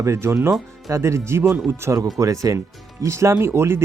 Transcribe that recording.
জন্য তাদের জীবন উৎসর্গ করেছেন। ইসলামী অলিদের।